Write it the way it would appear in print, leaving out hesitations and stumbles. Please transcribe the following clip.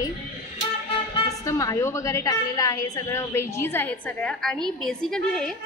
मस्त मायो वगैरे टाकलेलं आहे, सगळं वेजीज आहेत सगळ्या. आणि बेसिकली हे.